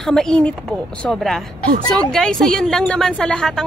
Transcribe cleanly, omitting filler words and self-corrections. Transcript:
Mainit po, sobra. So guys, ayun lang naman sa lahat ang